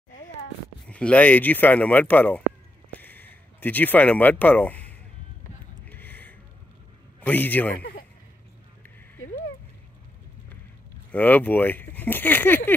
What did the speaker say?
Leia, did you find a mud puddle? Did you find a mud puddle? What are you doing? Come here. Oh boy.